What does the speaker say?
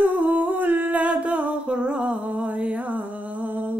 le do ghrá gheal.